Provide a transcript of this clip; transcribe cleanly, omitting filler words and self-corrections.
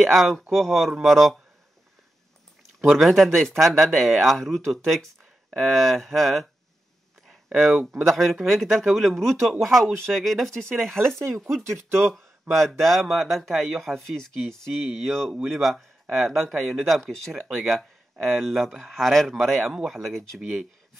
Aan ku hormaro warbixinta The Standard ee ah Ruto takes. Madaxweyne ku-xigeenka dalka William Ruto waxa uu sheegay naftiisa inay halis ay ku jirto, maadaama dhanka iyo xafiiskiisii iyo weliba dhanka iyo nidaamkii sharciga la hareer maray ama wax laga jebiyey.